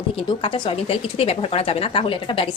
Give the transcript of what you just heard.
কিন্তু কাঁচা সয়াবিন তেল কিছুতেই ব্যবহার করা যাবে না, তাহলে এটা একটা ব্যাড।